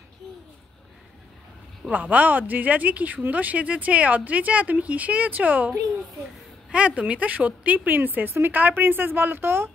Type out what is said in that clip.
বাবা, অদ্রিজা আজকে কি সুন্দর সেজেছে। অদ্রিজা, তুমি কি সেজেছো? হ্যাঁ, তুমি তো সত্যিই প্রিন্সেস। তুমি কার প্রিন্সেস বলো তো?